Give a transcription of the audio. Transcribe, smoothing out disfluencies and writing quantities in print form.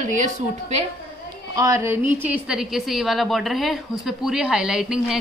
रही है सूट पे। और नीचे इस तरीके से ये वाला बॉर्डर है, उस पर पूरी हाईलाइटिंग है।